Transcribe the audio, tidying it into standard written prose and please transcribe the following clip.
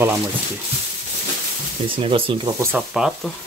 Olha lá, amor, aqui. Tem esse negocinho aqui pra pôr sapato.